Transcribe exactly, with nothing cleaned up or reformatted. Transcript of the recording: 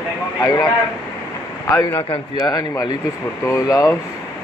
Hay una, hay una cantidad de animalitos por todos lados.